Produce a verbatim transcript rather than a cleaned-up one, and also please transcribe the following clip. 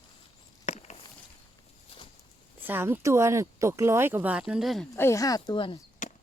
สามตัวน่ะตกร้อยกว่าบาทนั่นเด้อน่ะเอ้ยห้าตัวน่ะ